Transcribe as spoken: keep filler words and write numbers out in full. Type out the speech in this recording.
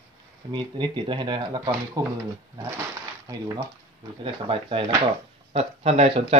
มีตัวนี้ติดด้วยให้ด้วยฮะแล้วก็มีคู่มือนะฮะให้ดูเนาะดูจะได้สบายใจแล้วก็ถ้าท่านใดสนใจ